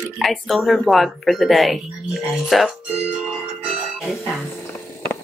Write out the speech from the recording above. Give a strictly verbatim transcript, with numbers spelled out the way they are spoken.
I stole her vlog for the day. So. Get it fast.